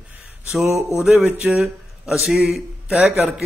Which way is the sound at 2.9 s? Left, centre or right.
Right.